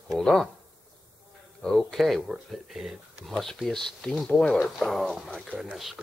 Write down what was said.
Hold on. Okay, it must be a steam boiler. Oh my goodness.